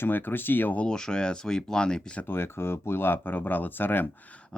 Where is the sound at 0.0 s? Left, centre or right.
Left.